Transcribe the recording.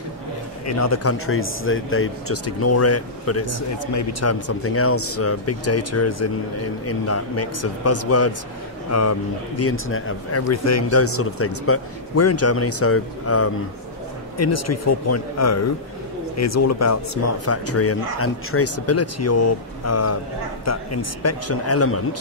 In other countries, they just ignore it, but it's maybe termed something else. Big data is in that mix of buzzwords, the Internet of Everything, those sort of things. But we're in Germany, so Industry 4.0 is all about smart factory and traceability, or that inspection element.